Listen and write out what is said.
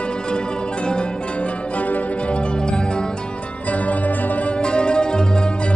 (no speech)